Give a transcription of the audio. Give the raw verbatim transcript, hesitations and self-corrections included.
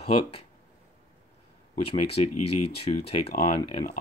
Hook, which makes it easy to take on and